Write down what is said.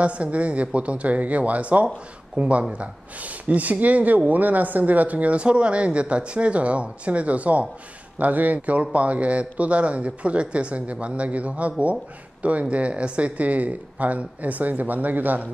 학생들이 이제 보통 저에게 와서 공부합니다. 이 시기에 이제 오는 학생들 같은 경우는 서로 간에 이제 다 친해져요. 친해져서 나중에 겨울방학에 또 다른 이제 프로젝트에서 이제 만나기도 하고 또 이제 SAT 반에서 이제 만나기도 하는데.